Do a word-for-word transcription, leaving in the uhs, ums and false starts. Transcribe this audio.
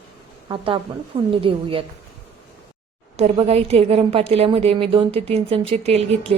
आता आपण फोडणी देऊयात. तर बघा, इथे गरम पातेल्यामध्ये मी दोन ते तीन चमचे तेल घेतले.